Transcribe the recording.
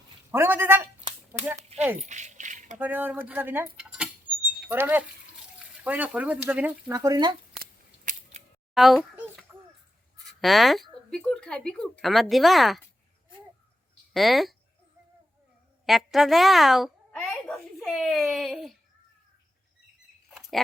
ঘরের মধ্যে যাবি, এই ওখানে ওর মধ্যে যাবি না, ওরে আমি কই না, ঘরের মধ্যে যাবি না, না করি না। দাও। হ্যাঁ। বিকুট খায়, বিকুট। আমার দিবা? হ্যাঁ, একটা দাও। এই।